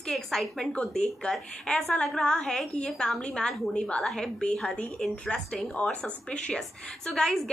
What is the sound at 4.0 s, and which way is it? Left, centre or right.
Speech, centre.